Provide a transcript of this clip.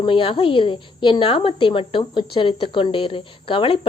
பொறுமையாக இரு. என் நாமத்தை மட்டும் உச்சரித்துக் கொண்டிரு. கவலைப்பட.